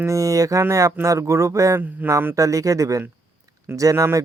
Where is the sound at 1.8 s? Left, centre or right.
Right.